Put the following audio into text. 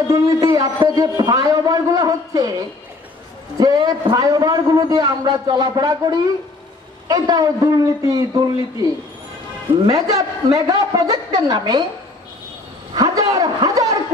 দুর্নীতি। আপনি যে ফ্লাইওভার গুলো হচ্ছে, যে ফ্লাইওভার গুলো দিয়ে আমরা চলাফেরা করি, এটাও দুর্নীতি, দুর্নীতি। মেগা প্রজেক্টের নামে হাজার হাজার।